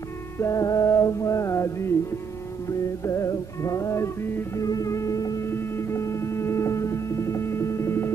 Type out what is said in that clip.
సామాది వేద భాసిని.